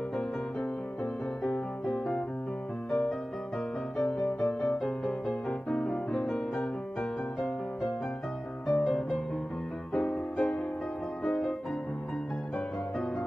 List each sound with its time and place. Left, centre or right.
1.4 s music: centre
4.4 s music: left
8.7 s music: left
11.2 s music: centre